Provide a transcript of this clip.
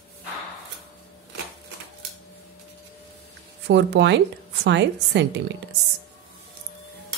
4.5 centimeters.